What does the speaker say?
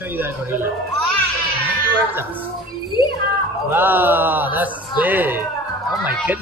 Show you that gorilla. Towards us. Wow, that's big. Oh my goodness.